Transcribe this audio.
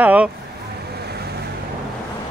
Ciao.